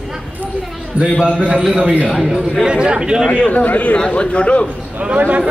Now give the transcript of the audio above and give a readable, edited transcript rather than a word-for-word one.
नहीं, बाद में कर लेना भैया।